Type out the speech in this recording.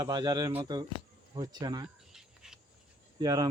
বাজারের মতো হচ্ছে না পেয়ারা।